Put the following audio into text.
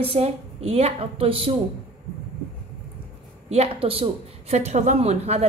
يعطس، يعطس، فتح ضم، هذا.